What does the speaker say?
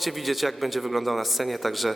Widzieć, jak będzie wyglądał na scenie, także.